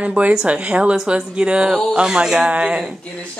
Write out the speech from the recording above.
Boy, it took hella for us to get up. Oh my god.